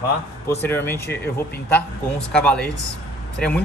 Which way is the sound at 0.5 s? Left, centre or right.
Centre.